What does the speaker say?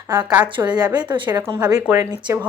কাজ চলে যাবে। তো সেরকমভাবেই করে নিচ্ছে।